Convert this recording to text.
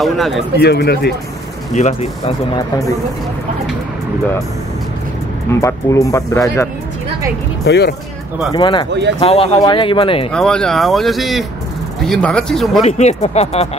Sauna guys. Iya bener sih. Gila sih, langsung matang sih. Gila. 44 derajat. Cina kayak gini. Toyur, gimana? Oh iya, hawa-hawanya gimana ini? Hawanya sih dingin banget sih sumpah. Dingin.